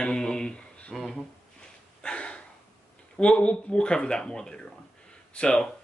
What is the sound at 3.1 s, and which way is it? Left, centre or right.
Speech, left.